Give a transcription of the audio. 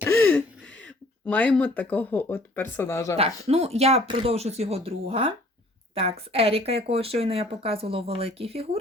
Маємо такого от персонажа. Так, ну я продовжу з його друга. Так, з Еріка, якого щойно я показувала у великій фігурці.